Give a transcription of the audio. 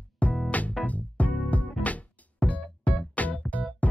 (no speech)